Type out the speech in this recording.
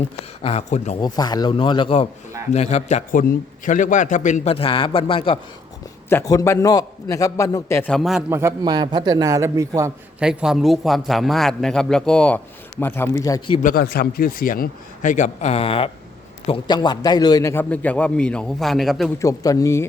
คนหนองหัวฟานเราเนาะแล้วก็นะครับจากคนเขาเรียกว่าถ้าเป็นภาษาบ้านๆก็ จากคนบ้านนอกนะครับบ้านนอกแต่สามารถมาครับมาพัฒนาและมีความใช้ความรู้ความสามารถนะครับ แล้วก็มาทำวิชาชีพแล้วก็ทำชื่อเสียงให้กับ สองจังหวัดได้เลยนะครับ เนื่องจากว่ามีหนองหัวฟานนะครับท่านผู้ชมตอนนี้